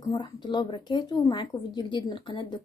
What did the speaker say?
ورحمة الله وبركاته. معاكم فيديو جديد من قناة.